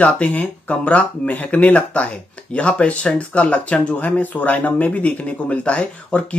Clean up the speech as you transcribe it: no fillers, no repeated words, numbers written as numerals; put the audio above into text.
जाते हैं, कमरा महकने लगता है। यह पेशेंट्स का लक्षण जो है हमें सोराइनम में भी देखने को मिलता है और।